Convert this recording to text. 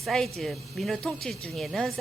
사이즈 민어 통치 중에는.